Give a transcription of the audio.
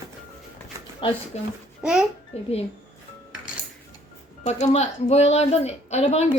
Aşkım. Ne? Bebeğim. Bak ama boyalardan araban.